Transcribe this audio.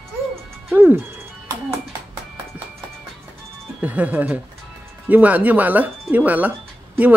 ยิ้มหวาน ยิ้มหวานละ ยิ้มหวานละ ยิ้มหวาน.